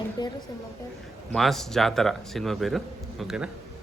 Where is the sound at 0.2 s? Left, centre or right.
Centre.